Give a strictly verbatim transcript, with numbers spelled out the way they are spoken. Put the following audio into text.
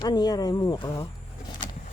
อันนี้อะไรหมวกเหรอ?